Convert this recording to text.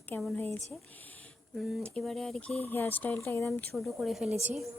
কেমন হয়েছে। এবারে আর কি হেয়ার স্টাইলটা একদম ছোটো করে ফেলেছি।